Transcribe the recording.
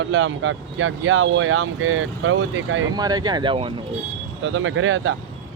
એટલે આમ કાંક ક્યાંક ગયા હોય, આમ કે પ્રવૃત્તિ કાંઈ? અમારે ક્યાં જવાનું હોય? તો તમે ઘરે હતા?